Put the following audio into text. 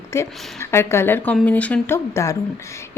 আর colour কম্বিনেশনটাও দারুণ।